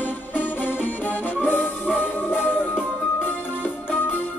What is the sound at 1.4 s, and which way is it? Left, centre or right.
Music, left.